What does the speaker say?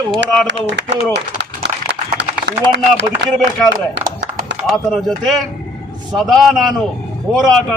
ಹೋರಾಟದ ಹುಟ್ಟೂರು. ಸುವರ್ಣ ಬದುಕಿರಬೇಕಾದ್ರೆ ಆತನ ಜೊತೆ ಸದಾ ನಾನು ಹೋರಾಟ.